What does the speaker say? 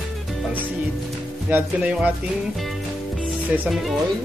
Pansit. I-add ko na yung ating sesame oil.